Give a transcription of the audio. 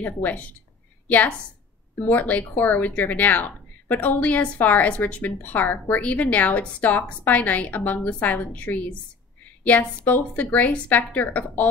Have wished. Yes, the Mortlake horror was driven out, but only as far as Richmond Park, where even now it stalks by night among the silent trees. Yes, both the gray spectre of